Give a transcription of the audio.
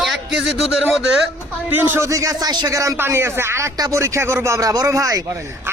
1 KG দুধের মধ্যে 300 থেকে 400 গ্রাম পানি আছে। আর একটা পরীক্ষা করবো আমরা বড় ভাই।